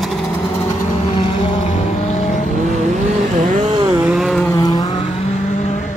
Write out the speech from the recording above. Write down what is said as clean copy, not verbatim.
(no speech)